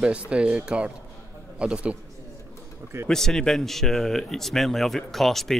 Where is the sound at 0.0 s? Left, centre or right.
Centre.